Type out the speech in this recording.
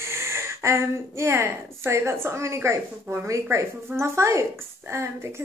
Yeah, so that's what I'm really grateful for. I'm really grateful for my folks, because